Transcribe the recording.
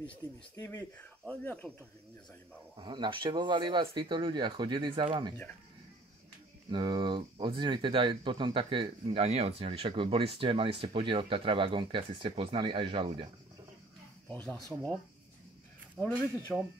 S tými, s tými, ale mňa to tak nezajímalo. Aha, navštevovali vás títo ľudia? Chodili za vami? Nie. No, odzneli teda aj potom také, a nie odzneli, však mali ste podiel v Tatra vagónke, asi ste poznali aj Žaluďa. Poznal som ho, ale viete čo?